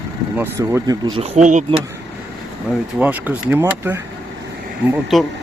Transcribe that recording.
У нас сьогодні дуже холодно, навіть важко знімати. Мотор.